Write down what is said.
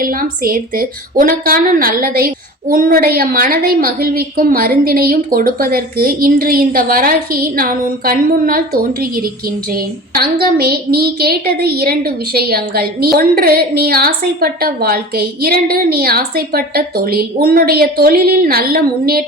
எல்லாம் சேர்த்து உனக்கான நல்லதை, உன்னுடைய மனதை மகிழ்விக்கும் மருந்தினையும் கொடுப்பதற்கு இன்று இந்த வராகி நான் உன் கண் முன்னால் தோன்றியிருக்கின்றேன். தங்கமே, நீ கேட்டது இரண்டு விஷயங்கள். ஒன்று, நீ ஆசைப்பட்ட வாழ்க்கை. இரண்டு, நீ ஆசைப்பட்ட தொழில். உன்னுடைய தொழிலில் நல்ல முன்னேற்றம்.